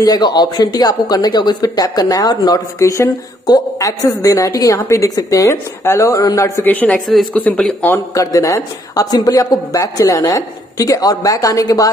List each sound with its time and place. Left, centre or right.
0.0 s speech: left
6.6 s a man's voice: left
8.1 s speech: left